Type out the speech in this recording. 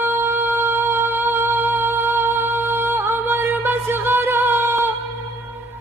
قمر مشغرة.